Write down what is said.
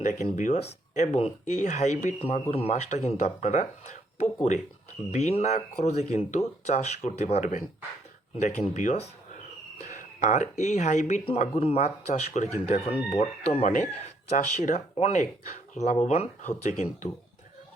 দেখেন ভিউয়ার্স, এবং এই হাইব্রিড মাগুর মাছটা কিন্তু আপনারা পুকুরে বিনা খরচে কিন্তু চাষ করতে পারবেন। দেখেন ভিউয়ার্স, আর এই হাইব্রিড মাগুর মাছ চাষ করে কিন্তু এখন বর্তমানে চাষিরা অনেক লাভবান হচ্ছে কিন্তু।